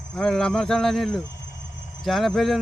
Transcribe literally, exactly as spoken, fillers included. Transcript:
లంబర్తండ నీళ్ళు, జానపల్లి.